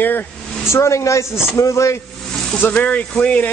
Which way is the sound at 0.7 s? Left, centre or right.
Left.